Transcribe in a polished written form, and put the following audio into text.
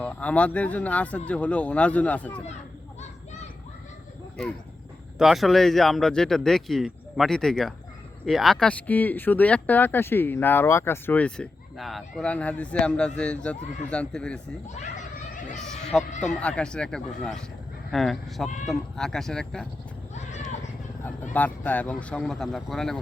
আমাদের জন্য আশ্চর্য হলেও ওনার জন্য আশ্চর্য না। এই তো আসলে এই যে আমরা যেটা দেখি মাটি থেকে, এই আকাশ কি শুধু একটা আকাশই না আরো আকাশ রয়েছে? না, কোরআন হাদিসে আমরা যে যতটুকু জানতে পেরেছি, সপ্তম আকাশের একটা ঘোষণা আসে। হ্যাঁ, সপ্তম আকাশের একটা বার্তা এবং সংবাদ আমরা কোরআন এবং